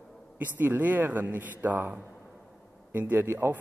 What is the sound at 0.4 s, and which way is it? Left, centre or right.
A man's voice, right.